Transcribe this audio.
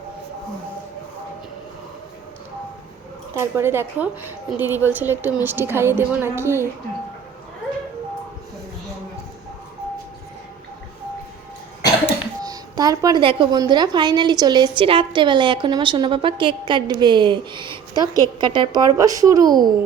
তারপরে দেখো দিদি বলছিল একটু মিষ্টি খাইয়ে দেবো নাকি। তারপর দেখো বন্ধুরা, ফাইনালি চলে এসেছি রাত্রেবেলায়। এখন আমার সোনা পাপা কেক কাটবে, তো কেক কাটার পর্ব শুরু।